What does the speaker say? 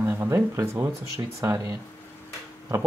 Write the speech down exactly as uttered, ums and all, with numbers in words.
Модель производится в Швейцарии.